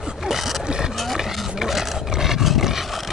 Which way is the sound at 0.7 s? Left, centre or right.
Centre.